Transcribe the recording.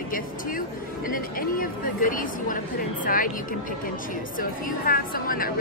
Gift to, and then any of the goodies you want to put inside, you can pick and choose. So if you have someone that